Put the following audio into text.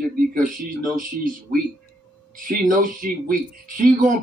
Because she knows she's weak. She knows she weak. She gonna